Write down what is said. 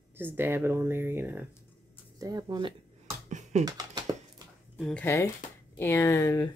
Just dab it on there, you know. Dab on it. Okay. And